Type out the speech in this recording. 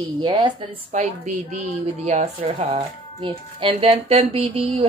Yes, that is 5 BD with Yasser, ha. And then 10 BD, you